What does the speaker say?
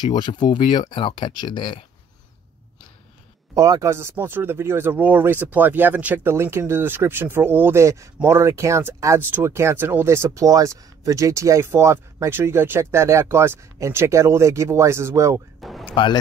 You watch the full video and I'll catch you there. Alright guys, the sponsor of the video is Aurora Resupply. If you haven't checked the link in the description for all their modded accounts, ads to accounts, and all their supplies for GTA 5, make sure you go check that out, guys, and check out all their giveaways as well. Alright, let's